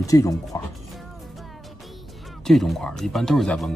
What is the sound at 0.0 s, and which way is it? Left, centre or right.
Speech, centre.